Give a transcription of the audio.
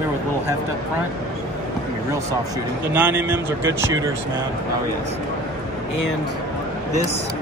With a little heft up front. Gonna be real soft shooting. The 9mm's are good shooters, man. Oh, yes. And this